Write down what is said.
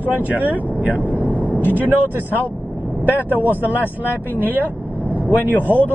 Trying to do? Yeah. Did you notice how better was the last lap in here? When you hold